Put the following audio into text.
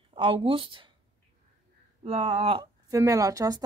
August la femela aceasta.